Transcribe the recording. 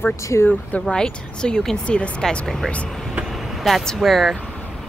Over to the right so you can see the skyscrapers. That's where.